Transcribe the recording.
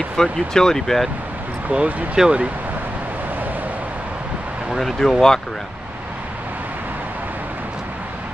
8-foot utility bed, enclosed utility, and we're going to do a walk around.